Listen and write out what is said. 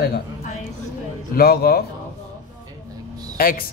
Log of x.